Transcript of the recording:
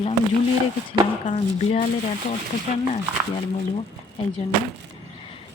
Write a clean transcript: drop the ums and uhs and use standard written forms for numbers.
আমি ঝুলিয়ে রেখেছিলাম, কারণ বিড়ালের এত অত্যাচার না, কি আর বলবো, এই জন্য।